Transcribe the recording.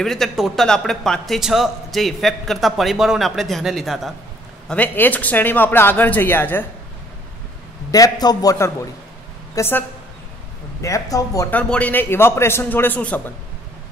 એવી રીતે ટોટલ આપણે 5થી 6 જે ઇફેક્ટ કરતા પરિબળોને આપણે ધ્યાને લીધા હતા. હવે એ જ શ્રેણીમાં આપણે આગળ જઈએ આજે, depth of water body. કે sir, depth of water બોડીને ઇવાપોરેશન જોડે શું સંબંધ?